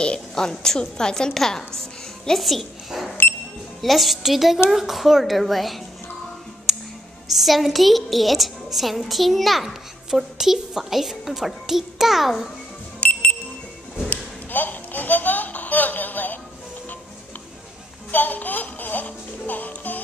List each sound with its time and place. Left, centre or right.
0.0 s a woman's voice: centre
3.8 s a woman's voice: centre
7.2 s a woman's voice: centre
13.0 s music: left
14.0 s a sound: left
18.1 s music: left